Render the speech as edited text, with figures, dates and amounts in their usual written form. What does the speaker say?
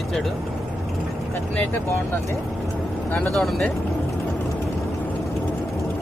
ఇచ్చాడు. కట్టిన అయితే బాగుంటుంది. దండ చూడండి.